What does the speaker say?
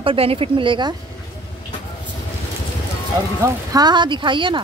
पर बेनिफिट मिलेगा। और दिखाऊं? हाँ हाँ, दिखाइए ना।